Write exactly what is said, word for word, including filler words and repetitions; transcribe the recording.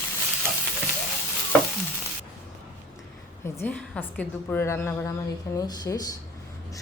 এই যে আজকে দুপুরে রান্নাবাড়া আমার এখানেই শেষ।